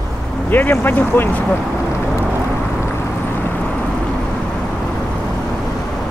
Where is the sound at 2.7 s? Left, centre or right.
Left.